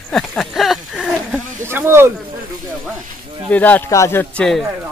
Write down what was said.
বিরাট কাজ হচ্ছে।